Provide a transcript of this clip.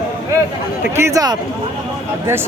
এটা কি জাত?